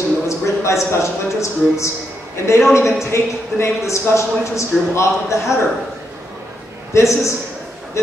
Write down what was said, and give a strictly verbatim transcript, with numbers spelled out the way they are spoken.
That was written by special interest groups, and they don't even take the name of the special interest group off of the header. This is